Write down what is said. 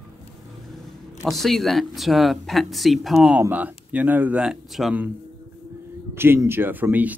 I see that Patsy Palmer, you know, that ginger from East.